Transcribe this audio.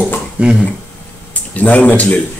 Boppam. Dinaa la nettalil.